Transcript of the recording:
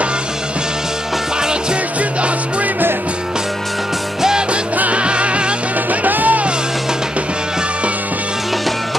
Politicians are screaming. Has the time been.